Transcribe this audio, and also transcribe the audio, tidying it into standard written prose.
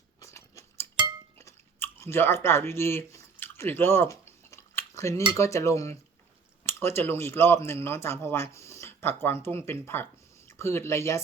เดี๋ยวอากาศดีๆ อีกรอบ คืนนี้ก็จะลงอีกรอบหนึ่งเนาะจ้าเพราะว่าผักกวางตุ้งเป็นผักพืชระยะ